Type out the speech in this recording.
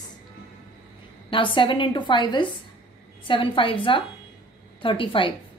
Now 7 into 5 is 7 fives are 35.